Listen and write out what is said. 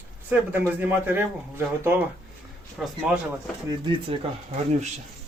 Все, будемо знімати рибу, вже готова. Просмажилась. Дивіться, яка гарнюща.